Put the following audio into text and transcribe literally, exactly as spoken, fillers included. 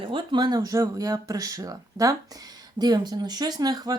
От в мене вже я пришила. Да? Дивимося, ну щось не вистачає.